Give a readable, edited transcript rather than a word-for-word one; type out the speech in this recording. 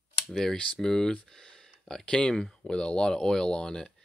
Very smooth. It came with a lot of oil on it.